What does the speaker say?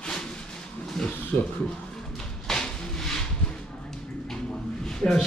That's so cool. Yeah.